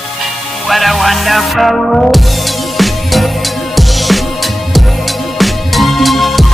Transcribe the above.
What a wonderful world.